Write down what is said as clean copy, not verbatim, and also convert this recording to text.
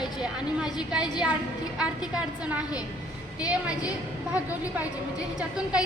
पाहिजे आणि माझी काय जी आर्थिक अडचण आहे ते माझी भागवली पाहिजे. म्हणजे ह्याच्यातून काही.